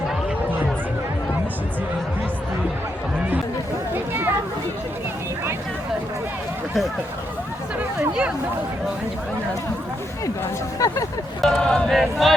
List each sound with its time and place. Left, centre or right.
3.9 s a sound: right
10.8 s speech: left
11.3 s speech: centre